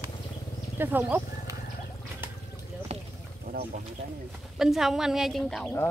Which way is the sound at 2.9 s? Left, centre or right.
Right.